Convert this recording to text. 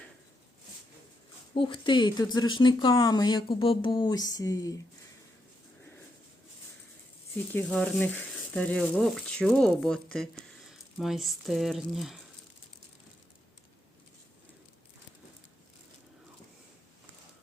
Ух ти, тут з рушниками, як у бабусі. Скільки гарних тарілок, чоботи, майстерня.